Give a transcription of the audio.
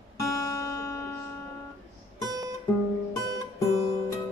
(no speech)